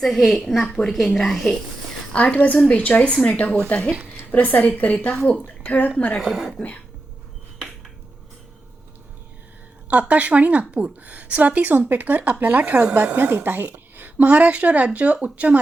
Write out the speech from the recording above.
हे नागपूर केंद्र आहे. 8 वाजून 42 मिनिटं होत आहेत. प्रसारित करीत आहोत ठळक मराठी बातम्या. आकाशवाणी नागपूर. स्वाती सोनपेठकर आपल्याला ठळक बातम्या देत आहे. महाराष्ट्र राज्य उच्च.